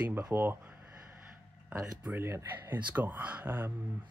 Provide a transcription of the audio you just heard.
Seen before, and it's brilliant. It's got